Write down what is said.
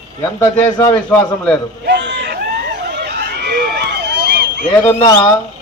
ఎంత చేసినా విశ్వాసం లేదు. ఏదున్నా.